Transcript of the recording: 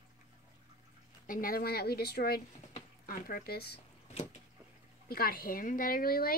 Another one that we destroyed on purpose. We got him that I really like.